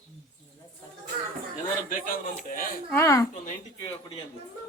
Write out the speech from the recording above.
ಏನಾರು ಬೇಕಾದ್ರಂತೆ. 90 ಕೊಡಿ ಅಂದ್ರು.